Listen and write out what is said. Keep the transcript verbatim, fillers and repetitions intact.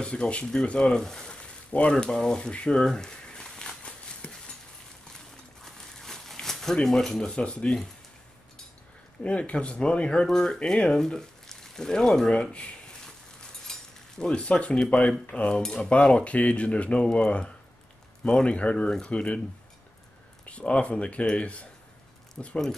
Bicycle should be without a water bottle for sure. Pretty much a necessity. And it comes with mounting hardware and an Allen wrench. It really sucks when you buy um, a bottle cage and there's no uh, mounting hardware included, which is often the case. This one